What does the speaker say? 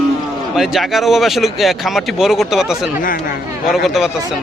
মানে জায়গার অভাবে আসলে খামারটি বড় করতে পারতেছেন না। না, বড় করতে পারতেছেন।